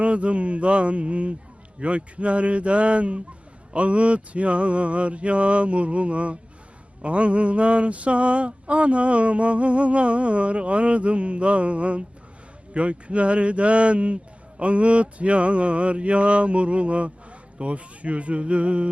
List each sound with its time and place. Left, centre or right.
0.0 s mantra: right